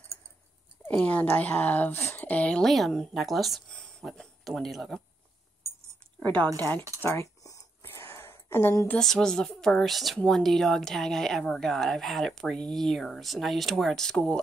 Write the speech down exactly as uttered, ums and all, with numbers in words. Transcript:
And I have a lamb necklace with the one D logo. Or dog tag, sorry. And then this was the first one D dog tag I ever got. I've had it for years, and I used to wear it to school.